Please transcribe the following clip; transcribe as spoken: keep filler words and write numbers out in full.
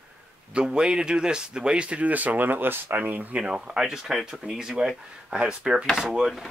The way to do this, the ways to do this are limitless. I mean, you know, I just kind of took an easy way. I had a spare piece of wood.